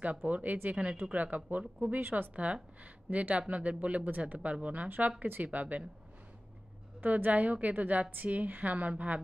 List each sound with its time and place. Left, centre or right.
0.0 s a woman's voice: right
2.3 s speech: right
4.8 s a woman's voice: right
7.0 s a woman's voice: right